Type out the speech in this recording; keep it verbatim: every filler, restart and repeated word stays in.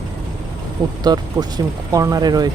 উত্তর পশ্চিম কর্নারে রয়েছে।